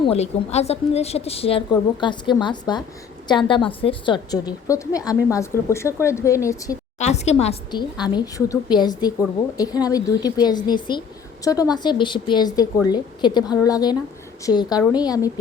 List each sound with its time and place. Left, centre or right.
0.0 s a woman's voice: left
7.0 s a woman's voice: left